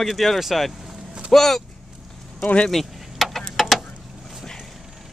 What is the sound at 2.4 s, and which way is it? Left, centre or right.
Speech, left.